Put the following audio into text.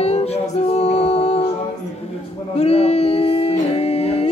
Apropiați de Sfânta Împărtășanie, puneți mâna dreaptă pe stânga.